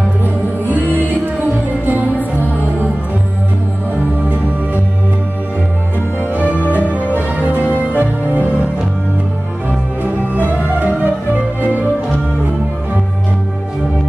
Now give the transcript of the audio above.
Trăit cu mult am stat, mă.